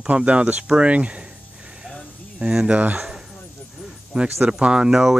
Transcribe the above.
Pump down the spring, and next to the pond, no